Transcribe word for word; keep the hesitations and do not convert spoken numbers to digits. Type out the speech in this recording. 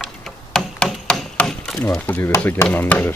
We'll have to do this again on the other